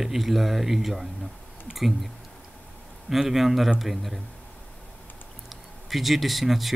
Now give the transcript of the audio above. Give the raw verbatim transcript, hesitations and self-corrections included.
il, il join. Quindi noi dobbiamo andare a prendere P G destinazione.